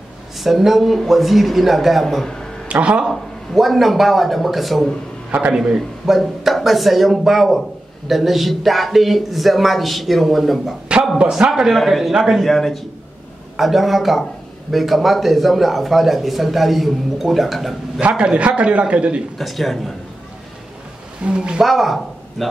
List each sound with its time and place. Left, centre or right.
0.4 s a man's voice: centre
2.7 s a man's voice: right
3.1 s a man's voice: centre
5.5 s speech: centre
5.8 s a man's voice: centre
11.1 s speech: centre
11.7 s a man's voice: centre
18.0 s a man's voice: right
19.3 s a man's voice: centre
21.2 s a man's voice: centre
21.6 s speech: centre